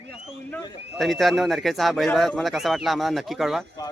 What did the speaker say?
तर मित्रांनो, नरखेडचा हा बैल बाजार तुम्हाला कसा वाटला आम्हाला नक्की कळवा.